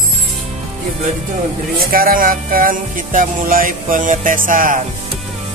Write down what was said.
Iya, belah itu. Sekarang akan kita mulai pengetesan.